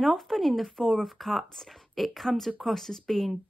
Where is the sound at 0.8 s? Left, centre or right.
Centre.